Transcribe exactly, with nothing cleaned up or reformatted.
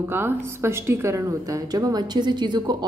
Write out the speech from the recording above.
का स्पष्टीकरण होता है। जब हम अच्छे से चीज़ों को।